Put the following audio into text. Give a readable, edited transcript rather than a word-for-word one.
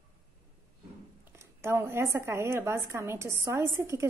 Então, essa carreira, basicamente, é só isso aqui que a